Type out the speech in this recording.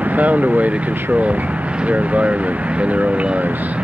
Found a way to control their environment and their own lives.